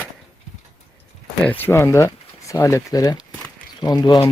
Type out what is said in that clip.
Evet, şu anda saleplere son duamızı.